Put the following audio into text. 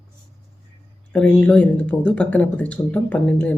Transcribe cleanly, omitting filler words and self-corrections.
2లో 8 పోదు, పక్కన అప్పు తెచ్చుకుంటాం. 12లో.